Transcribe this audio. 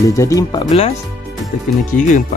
Bila jadi 14, kita kena kira.